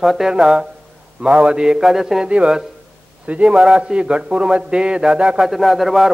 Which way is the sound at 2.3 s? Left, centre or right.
Right.